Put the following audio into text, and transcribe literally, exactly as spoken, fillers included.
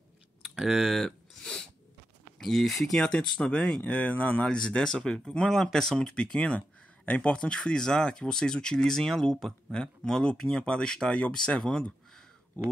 É, e fiquem atentos também é, na análise dessa, como ela é uma peça muito pequena, é importante frisar que vocês utilizem a lupa, né? Uma lupinha para estar aí observando.